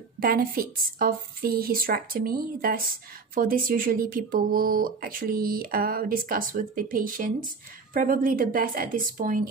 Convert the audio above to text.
Benefits of the hysterectomy. Thus, for this, usually people will actually discuss with the patients. Probably the best at this point.